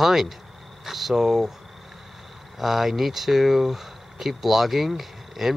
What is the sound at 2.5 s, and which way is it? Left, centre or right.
Speech, centre.